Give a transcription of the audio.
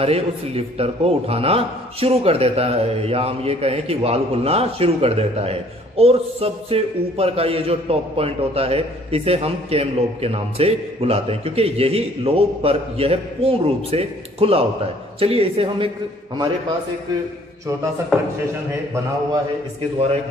उस लिफ्टर को उठाना शुरू कर देता है, या हम ये कहें कि वाल्व खुलना शुरू कर देता है। और सबसे ऊपर का ये जो टॉप पॉइंट होता है इसे हम कैम लोब के नाम से बुलाते हैं, क्योंकि यही लोब पर यह पूर्ण रूप से खुला होता है। चलिए इसे हम एक, हमारे पास एक छोटा सा कट सेशन है बना हुआ है, इसके द्वारा एक